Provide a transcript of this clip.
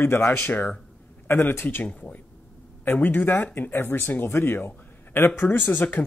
That I share, and then a teaching point. And we do that in every single video, and it produces a